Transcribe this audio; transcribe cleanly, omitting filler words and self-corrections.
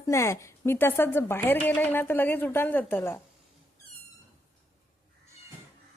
नाही. मी तसाच जर बाहेर गेलाय ना तर लगेच उठान जाताला.